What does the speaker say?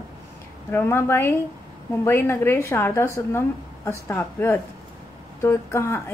रमाबाई मुंबई नगरे शारदा सदनम अस्थापयत। तो कहाँ?